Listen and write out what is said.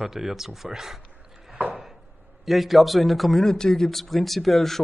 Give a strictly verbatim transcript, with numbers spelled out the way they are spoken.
Heute eher Zufall? Ja, ich glaube, so in der Community gibt es prinzipiell schon.